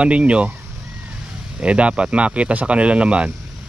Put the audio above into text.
Ninyo, eh dapat makita sa kanila naman.